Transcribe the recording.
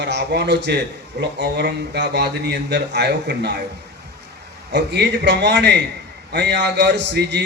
આવવાનો છે. બોલો, ઔરંગાબાદની અંદર આવ્યો કે ના આવ્યો? હવે એ જ પ્રમાણે અહીંયા આગળ શ્રીજી.